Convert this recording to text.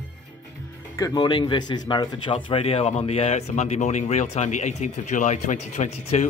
Good morning, this is Marathon Charts Radio. I'm on the air. It's a Monday morning, real time, the 18th of July 2022.